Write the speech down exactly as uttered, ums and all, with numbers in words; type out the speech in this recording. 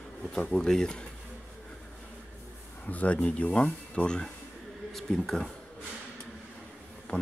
Вот так выглядит задний диван, тоже спинка.